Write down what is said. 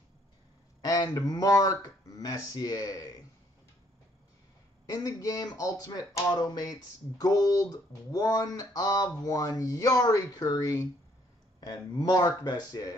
And Mark Messier. In the game, Ultimate Automates, gold 1 of 1, Jari Kurri and Mark Messier.